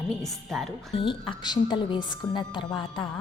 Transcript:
ఇస్తారు. ఈ అక్షింతలు వేసుకున్న తర్వాత.